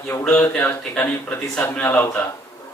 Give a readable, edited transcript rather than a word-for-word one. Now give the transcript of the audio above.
एवढं त्या ठिकाणी प्रतिसाद मिळाला होता.